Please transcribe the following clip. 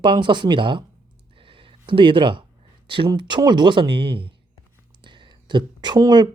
빵 쐈습니다. 근데 얘들아, 지금 총을 누가 쐈니? 자, 총을